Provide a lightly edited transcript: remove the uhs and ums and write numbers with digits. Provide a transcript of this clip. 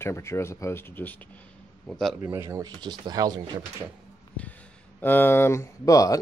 Temperature as opposed to just what that will be measuring, which is just the housing temperature. But